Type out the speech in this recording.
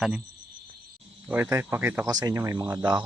Tanim. So ito, ipakita ko sa inyo may mga dahon.